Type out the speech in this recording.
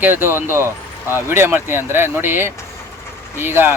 ಇದು ಒಂದು ವಿಡಿಯೋ ಮಾಡ್ತೀನಿ ಅಂದರೆ ನೋಡಿ, ಈಗ.